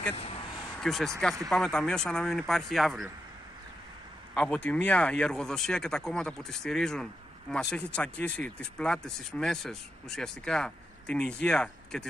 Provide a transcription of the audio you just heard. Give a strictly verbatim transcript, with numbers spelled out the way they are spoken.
Και ουσιαστικά χτυπάμε ταμείο σαν να μην υπάρχει αύριο. Από τη μία η εργοδοσία και τα κόμματα που τη στηρίζουν, που μας έχει τσακίσει τις πλάτες, τις μέσες, ουσιαστικά την υγεία και τη